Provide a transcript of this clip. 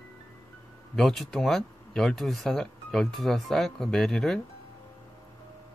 몇 주 동안 12살 그 메리를.